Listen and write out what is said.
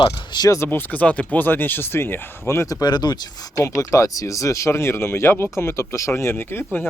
Так, ще забув сказати по задній частині. Вони тепер йдуть в комплектації з шарнірними яблуками, тобто шарнірні кріплення.